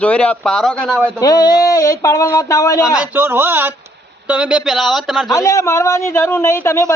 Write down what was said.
જોઈ રહ્યા પારો કે ના હોય તો. એ જ પાડવાની વાત ના હોય લ્યા. અમે ચોર હોત તો અમે બે પેલા આવત તમારા જોડે. અલે મારવાની જરૂર નહીં, તમે.